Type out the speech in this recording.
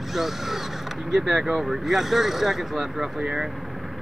So you can get back over. You got 30 seconds left, roughly, Aaron.